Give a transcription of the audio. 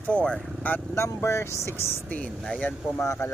4 at number 16. Ayan po mga